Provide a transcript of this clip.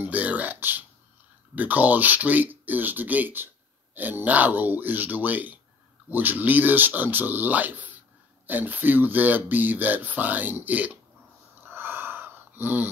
Thereat. Because strait is the gate, and narrow is the way, which leadeth unto life, and few there be that find it.